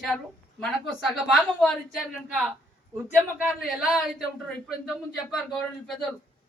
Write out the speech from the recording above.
మనకు సగభాగం వారు ఇచ్చారు కనుక ఉద్యమకారులు ఎలా అయితే ఉంటారో ఇప్పుడు ఇంతకుముందు చెప్పారు గౌరవ పెద్దలు.